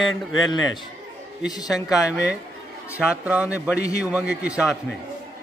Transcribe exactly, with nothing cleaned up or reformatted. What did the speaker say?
And wellness इस संकाय में छात्राओं ने बड़ी ही उमंग के साथ में।